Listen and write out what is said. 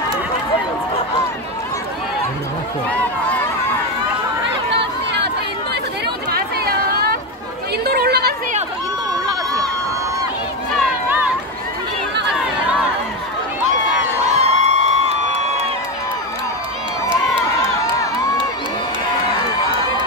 빨리 올라가세요. 저 인도에서 내려오지 마세요. 저 인도로 올라가세요. 저 인도로 올라가세요. 인도로 올라가세요.